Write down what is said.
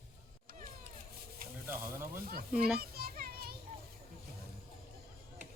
তাহলে এটা হবে না বলছো? না।